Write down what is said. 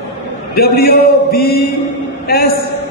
WBS.